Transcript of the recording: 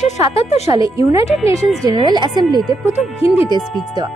1977 সালে United Nations general অ্যাসেম্বলিতে প্রথম হিন্দিতে স্পিচ দেওয়া।